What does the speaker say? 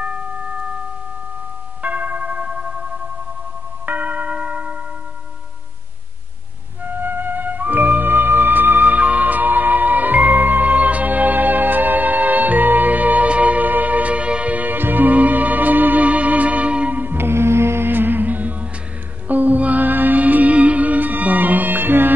ทุก แอบ เอาไว้ บอกใคร